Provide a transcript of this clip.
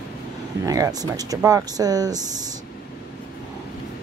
And I got some extra boxes.